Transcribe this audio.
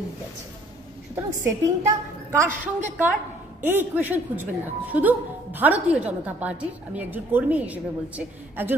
গেছে। সুতরাং সেটিংটা কার সঙ্গে কার, এই ইকুয়েশন খুঁজবেন না। শুধু ভারতীয় জনতা পার্টির, আমি একজন কর্মী হিসেবে বলছি, একজন।